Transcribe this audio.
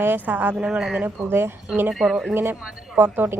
സാധനങ്ങൾ ഇങ്ങനെ പുതിയ ഇങ്ങനെ പുറത്തോട്ട്.